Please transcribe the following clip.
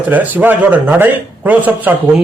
சிவாஜியோட நடை close up shot 1.